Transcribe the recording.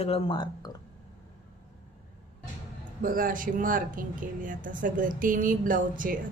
सगळं मार्क करू. बघा, अशी मार्किंग केली आता सगळे तिन्ही ब्लाऊजचे.